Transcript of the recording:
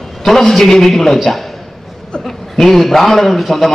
துளசி செடியை வீட்டுக்குள்ள வச்சான். நீ இது பிராமணர்களுக்கு சொந்தமான.